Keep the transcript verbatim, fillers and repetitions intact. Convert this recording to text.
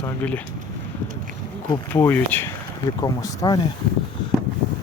Автомобілі купують, в якому стані.